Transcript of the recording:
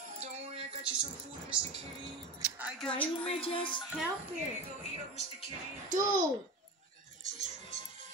Don't worry, I got you some food, Mr. Kitty. I got you, Why didn't I just help it? Here you go, eat up, Mr. Kitty. Dude!